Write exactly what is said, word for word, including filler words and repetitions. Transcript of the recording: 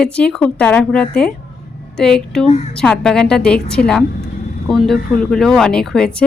খুব তাড়াহুড়াতে, তো একটু ছাদ বাগানটা দেখছিলাম, কুন্দ ফুলগুলোও অনেক হয়েছে।